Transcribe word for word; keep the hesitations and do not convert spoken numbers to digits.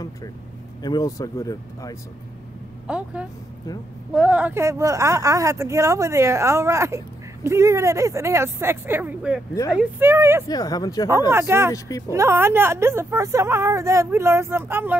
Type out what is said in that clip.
Country. And we're also good at ice hockey. Okay. Yeah. Well, okay. Well, I, I have to get over there. All right. Do you hear that? They said they have sex everywhere. Yeah. Are you serious? Yeah, haven't you heard that? Oh my God. Swedish people. No, I know. This is the first time I heard that. We learned something. I'm learning.